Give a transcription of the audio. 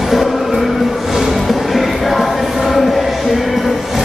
Footloose, kick off your Sunday shoes.